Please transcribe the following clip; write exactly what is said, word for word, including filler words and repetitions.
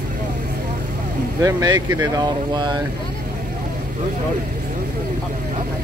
They're making it all the way.